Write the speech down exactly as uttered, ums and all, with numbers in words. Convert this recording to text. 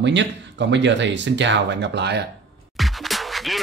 Mới nhất. Còn bây giờ thì xin chào và hẹn gặp lại ạ.